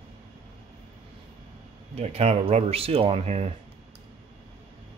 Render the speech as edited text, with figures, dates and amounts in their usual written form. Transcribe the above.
Got kind of a rubber seal on here.